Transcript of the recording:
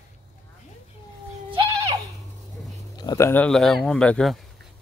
I think that's the last one back here.